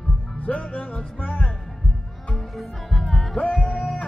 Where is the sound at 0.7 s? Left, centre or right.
Left.